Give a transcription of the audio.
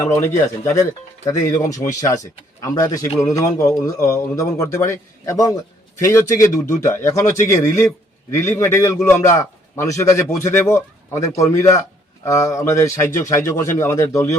আমরা অনেকেই আছেন যাদের যাদের এইরকম সমস্যা আছে, আমরা যাতে সেগুলো অনুধাবন করতে পারি। এবং ফেজ হচ্ছে গিয়ে দুটা, এখন হচ্ছে গিয়ে রিলিফ ম্যাটেরিয়ালগুলো আমরা মানুষের কাছে পৌঁছে দেব। আমাদের কর্মীরা আমাদের সাহায্য করছেন, আমাদের দলীয়।